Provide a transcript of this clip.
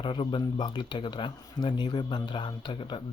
ಯಾರಾದ್ರು ಬಂದು ಬಾಗಿಲು ತೆಗೆದ್ರೆ ನೀವೇ ಬಂದ್ರಾ ಅಂತ.